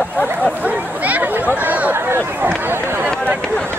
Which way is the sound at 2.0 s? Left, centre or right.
Right.